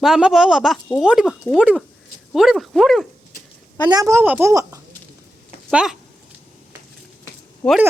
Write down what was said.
വാ അമ്മ പോവാ, ബാ, ഓടി വാ, ഓടി വാ, ഓടി വാ, ഓടി വാ. ആ ഞാൻ പോവാ, പോവാ, വാ, ഓടി വാ.